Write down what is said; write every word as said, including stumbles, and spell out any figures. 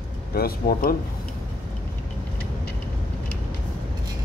Gas bottle.